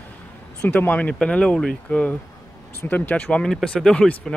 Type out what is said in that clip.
Suntem oamenii PNL-ului, că suntem chiar și oamenii PSD-ului, spuneau.